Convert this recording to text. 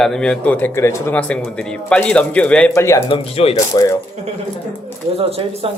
않으면 또 댓글에 초등학생분들이 빨리 넘겨, 왜 빨리 안 넘기죠? 이럴 거예요. 그래서 제일 비싼.